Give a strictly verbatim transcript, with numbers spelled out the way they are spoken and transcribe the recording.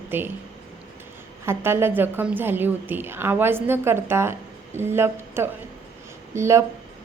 होते. हाताला जखम झाली होती. आवाज न करता लप.